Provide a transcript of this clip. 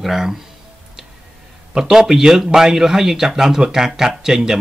ក្រាម។ បន្ទាប់ពីយើងបែងរួចហើយ យើងចាប់ផ្ដើមធ្វើការកាត់ចេញតែ